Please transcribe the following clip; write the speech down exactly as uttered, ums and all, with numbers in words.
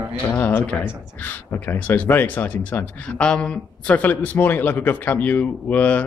Yeah, Ah, okay. Okay, so it's very exciting times. Um, so, Philip, this morning at LocalGovCamp you were